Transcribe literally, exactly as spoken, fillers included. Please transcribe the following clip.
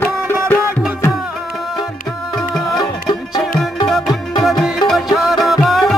را ګذار کا، چې ړنده بنده دی په اشاره.